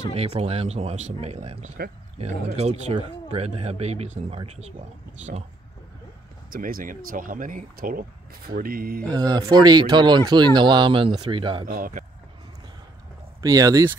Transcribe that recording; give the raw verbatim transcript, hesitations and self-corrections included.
Some April lambs and we'll have some May lambs. Okay. Yeah, the goats are bred to have babies in March as well. So it's amazing. And so how many total? forty? Uh, forty-eight total, including the llama and the three dogs. Oh, okay. But yeah, these